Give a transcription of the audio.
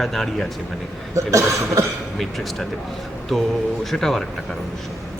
দাঁড়িয়ে আছে মানে এবার ছবির মেট্রিক্সটাতে, তো সেটাও আরেকটা কারণ নিশ্চয়ই।